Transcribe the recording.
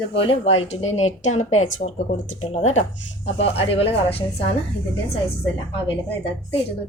ഇതുപോലെ വൈറ്റിന്റെ നെറ്റാണ് patch work കൊടുത്തിട്ടുള്ളത് കേട്ടോ. അപ്പോൾ അടിപൊളി കളക്ഷൻസാണ്. ഇതിന്റെ സൈസസ് എല്ലാം അവൈലബിൾ. ഇതൊക്കെ.